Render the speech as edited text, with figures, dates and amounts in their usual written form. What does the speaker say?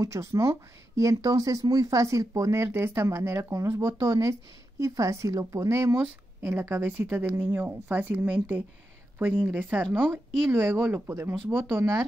Muchos, ¿no? Y entonces muy fácil poner de esta manera con los botones y fácil lo ponemos en la cabecita del niño, fácilmente puede ingresar, ¿no? Y luego lo podemos botonar.